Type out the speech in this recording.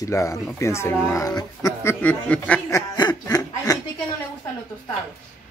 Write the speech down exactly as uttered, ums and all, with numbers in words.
Enchiladas, no piensen mal. Hay gente que no le gusta lo tostado.